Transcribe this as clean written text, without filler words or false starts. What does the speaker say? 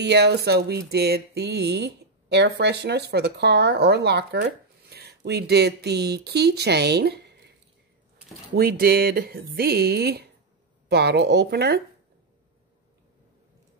So we did the air fresheners for the car or locker. We did the keychain. We did the bottle opener.